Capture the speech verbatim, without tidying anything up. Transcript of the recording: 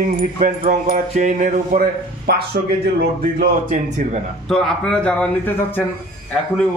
Hit pant রং করা, চেইনের উপরে পাঁচশো কেজি লোড দিলেও চেইন ছিঁড়বে না। তো আপনারা যারা নিতে চাচ্ছেন এখনই।